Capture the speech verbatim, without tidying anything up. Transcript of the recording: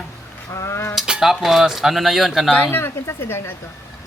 Ah. Tapos, ano na yon kanang Darna, kinsa si Darna to?